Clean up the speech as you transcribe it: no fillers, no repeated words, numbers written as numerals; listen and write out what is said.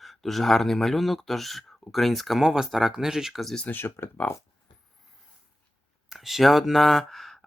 Дуже гарний малюнок, тож українська мова, стара книжечка, звісно, що придбав. Ще одна.